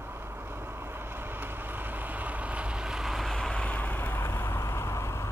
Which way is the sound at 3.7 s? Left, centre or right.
Left.